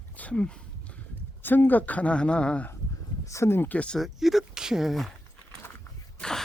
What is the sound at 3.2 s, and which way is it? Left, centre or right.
Speech, left.